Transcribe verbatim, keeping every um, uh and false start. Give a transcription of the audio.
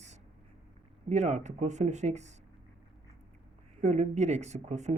bir artı kosinüs x bölü bir eksi kosinüs.